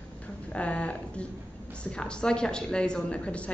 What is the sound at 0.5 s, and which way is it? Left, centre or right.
A woman's voice, centre.